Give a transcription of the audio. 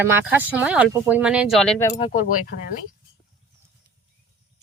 মাখার সময় অল্প পরিমাণে জলের ব্যবহার করব এখানে আমি।